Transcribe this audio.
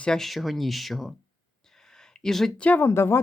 Просящого нищого. І життя вам давати.